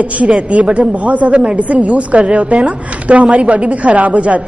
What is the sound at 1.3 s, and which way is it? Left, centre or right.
A woman's voice, right.